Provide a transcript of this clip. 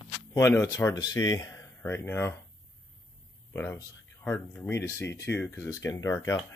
Well, I know it's hard to see right now, but it was hard for me to see too because it's getting dark out.